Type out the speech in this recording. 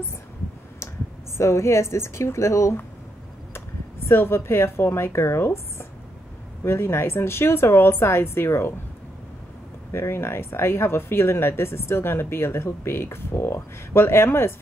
So here's this cute little silver pair for my girls. Really nice. And the shoes are all size 0. Very nice. I have a feeling that this is still going to be a little big for, well, Emma is